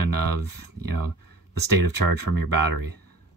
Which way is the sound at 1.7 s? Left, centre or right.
Right.